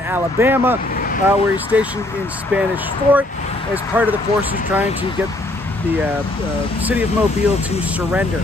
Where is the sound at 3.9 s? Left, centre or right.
Centre.